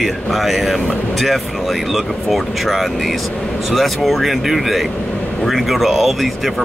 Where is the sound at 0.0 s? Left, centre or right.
Centre.